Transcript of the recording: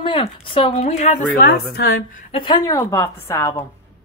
Man, so when we had this last time, a 10-year-old bought this album.